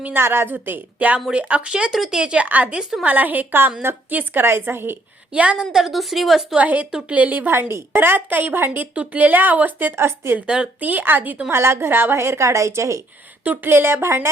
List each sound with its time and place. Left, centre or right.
0.0 s a woman's voice: right; by 2.5 s centre
2.5 s a woman's voice: right
4.4 s a woman's voice: right
5.3 s a woman's voice: right
5.7 s a woman's voice: centre
6.6 s a woman's voice: right
7.7 s a woman's voice: right
9.9 s a woman's voice: right
10.4 s a woman's voice: centre
10.8 s a woman's voice: right
11.5 s a woman's voice: right
13.4 s a woman's voice: right